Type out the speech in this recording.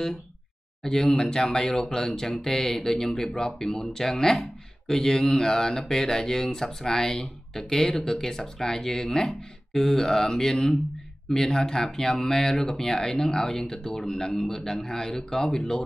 យើងមិនចាំបាច់រកផ្លូវអញ្ចឹងទេដូចខ្ញុំរៀបរាប់ពីមុនអញ្ចឹងណាគឺយើងនៅពេលដែលយើង subscribe ទៅគេឬក៏គេ subscribe យើងណាគឺមានហៅថាផ្ញើ mail ឬក៏ផ្ញើអីហ្នឹងឲ្យយើងទទួលដំណឹងមើលដឹងហើយឬក៏វា load។